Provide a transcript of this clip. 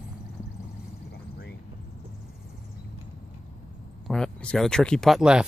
Well, he's got a tricky putt left.